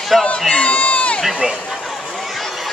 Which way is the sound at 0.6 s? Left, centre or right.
Left.